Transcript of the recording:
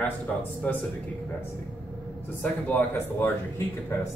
Asked about specific heat capacity. So the second block has the larger heat capacity.